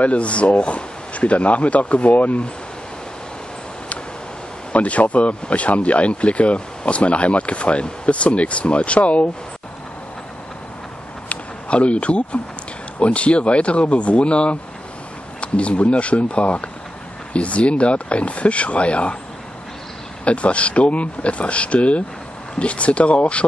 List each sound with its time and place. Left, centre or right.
0.0 s speech: left
4.7 s speech: left
11.2 s a sound: left
13.0 s speech: left
20.2 s speech: left